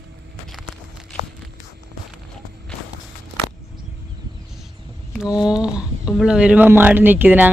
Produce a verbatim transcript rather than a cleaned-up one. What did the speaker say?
ஓ, இவ்வளோ வெறுமை மாடு நிற்கிது. நாங்கள்.